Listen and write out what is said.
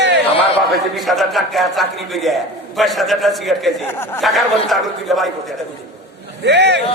আমার বাপে যে 20,000 টাকা চাকরি করে 22,000 টাকা সিগারেট খেয়েছে, টাকার বলে তারপর দুইটা বাড়ি করতে এটা বুঝি।